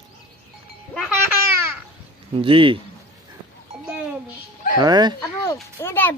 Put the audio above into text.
جی۔ ہیں؟